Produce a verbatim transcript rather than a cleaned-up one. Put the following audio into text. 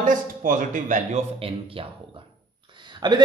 Smallest positive value of n क्या होगा। अभी।